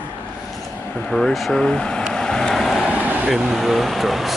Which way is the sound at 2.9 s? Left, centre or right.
Right.